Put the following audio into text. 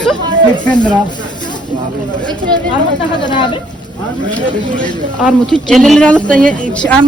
80 lira. Armut ne kadar abi? Armut 3 50 liralık da.